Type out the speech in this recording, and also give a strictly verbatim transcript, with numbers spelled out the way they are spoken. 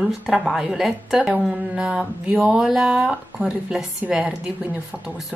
Ultraviolet, è un viola con riflessi verdi, quindi ho fatto questo.